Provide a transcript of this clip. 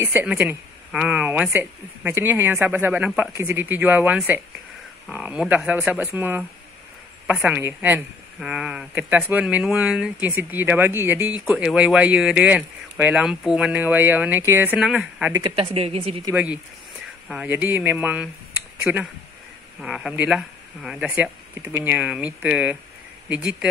Set macam ni. One set macam ni yang sahabat-sahabat nampak, King CDT jual one set. Mudah sahabat-sahabat semua pasang je kan. Kertas pun manual King City dah bagi. Jadi ikut wire-wire dia kan. Wire lampu mana, wire mana, kira senang lah. Ada kertas dia King CDT bagi. Jadi memang cun lah. Alhamdulillah, dah siap kita punya meter digital.